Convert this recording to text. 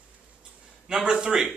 Number 3.